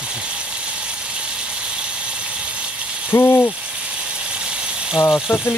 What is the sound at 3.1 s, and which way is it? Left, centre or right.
Hoot, left.